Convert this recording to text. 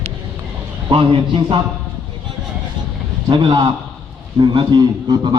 ก่อเหตุชิงทรัพย์ ใช้เวลา 1 นาทีโดยประมาณ